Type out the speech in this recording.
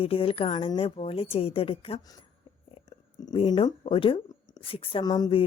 വീഡിയോയിൽ കാണുന്ന പോലെ ചെയ്തെടുക്കാം. വീണ്ടും ഒരു 6 mm.